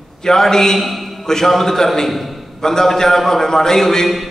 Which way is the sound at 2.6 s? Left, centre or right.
Centre.